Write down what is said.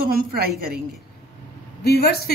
हम फ्राई करेंगे। वीवर्स,